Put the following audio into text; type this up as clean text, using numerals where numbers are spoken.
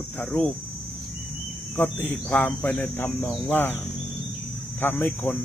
ทธรูป ก็ตีความไปในทำนองว่า ทำให้คน